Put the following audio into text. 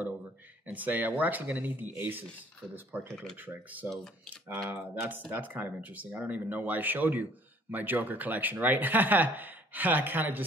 Over and say we're actually going to need the aces for this particular trick. So that's kind of interesting. I don't even know why I showed you my Joker collection, right? I kind of just